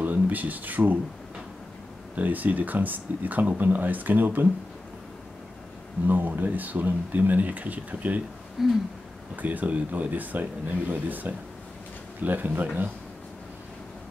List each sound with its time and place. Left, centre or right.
0.0 s speech: right
2.1 s speech: right
6.0 s speech: right
8.6 s a sound: centre
9.4 s speech: right